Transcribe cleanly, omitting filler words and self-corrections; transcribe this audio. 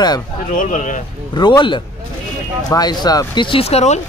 Role बन रहा है। रोल? भाई साहब किस चीज का रोल?